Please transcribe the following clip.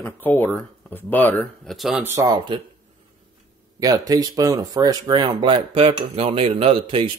And a quarter of butter that's unsalted. Got a teaspoon of fresh ground black pepper. Gonna need another teaspoon.